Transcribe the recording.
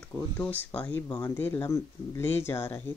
को दो सिपाही बांधे ले जा रहे।